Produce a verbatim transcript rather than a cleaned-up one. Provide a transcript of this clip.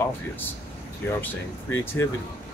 Obvious. You know what I'm saying? Creativity.